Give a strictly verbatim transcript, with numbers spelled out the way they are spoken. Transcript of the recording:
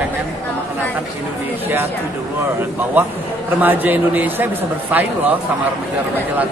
Pengen memperkenalkan Indonesia to the world, bahwa remaja Indonesia bisa bersaing loh sama remaja-remaja.